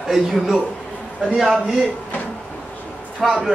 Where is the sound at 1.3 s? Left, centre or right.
Centre.